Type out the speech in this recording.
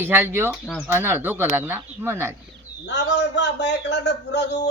પૈસા આલજો અને અડધો કલાકના મને આલજો. ના બાબા, 2 કલાક પૂરા જોવું.